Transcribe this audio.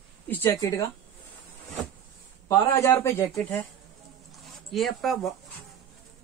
इस जैकेट का 12,000 रुपये जैकेट है ये आपका।